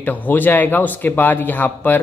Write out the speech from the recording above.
हो जाएगा। उसके बाद यहाँ पर।